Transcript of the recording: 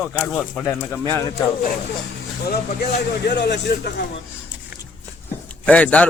કાઢવો જ પડે, નકર મેળ નથી આવતો. ઓલા પગે લાગ્યો ગેરો ઓલા 70 ટકામાં. એ દારૂ.